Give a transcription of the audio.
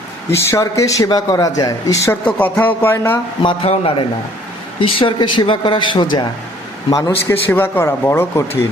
ঈশ্বরকে সেবা করা যায়, ঈশ্বর তো কথাও কয় না, মাথাও নাড়ে না। ঈশ্বরকে সেবা করা সোজা, মানুষকে সেবা করা বড় কঠিন।